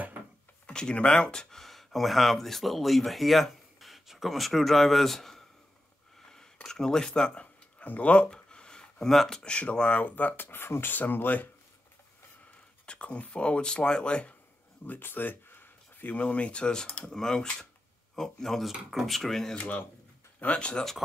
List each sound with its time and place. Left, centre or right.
0.7 s speech: centre
6.3 s a sound: centre
7.8 s a sound: left
9.0 s speech: centre
9.4 s speech: centre
12.8 s speech: centre
14.9 s speech: left; by 19.5 s centre
19.5 s speech: left